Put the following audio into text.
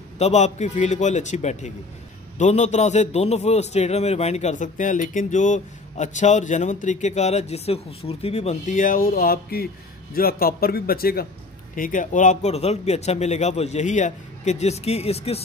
तब आपकी field coil अच्छी बैठेगी। दोनों तरह से दोनों स्टेटर में रिवाइंड कर सकते हैं, लेकिन जो अच्छा और जेन्युइन तरीक़ेकार है जिससे खूबसूरती भी बनती है और आपकी जो कॉपर भी बचेगा, ठीक है, और आपको रिजल्ट भी अच्छा मिलेगा, वो यही है कि जिसकी इसकी।